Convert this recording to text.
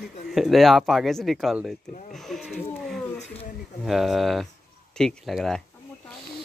नहीं, आप आगे से निकाल रहे थे। हाँ, ठीक लग रहा है।